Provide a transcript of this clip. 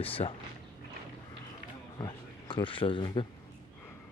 Ko'rishlaringiz mumkin.